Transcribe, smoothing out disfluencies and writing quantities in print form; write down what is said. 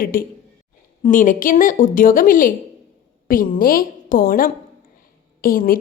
നിനക്കിന്ന് ഉദ്യോഗമില്ലേ? പിന്നെ പോണം. എന്നിട്ട്.